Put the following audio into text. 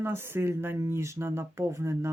Сильна, ніжна, наповнена.